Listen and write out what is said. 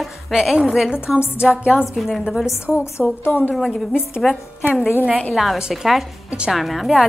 Ve en güzeli de tam sıcak yaz günlerinde böyle soğuk soğuk dondurma gibi mis gibi, hem de yine ilave şeker içermeyen bir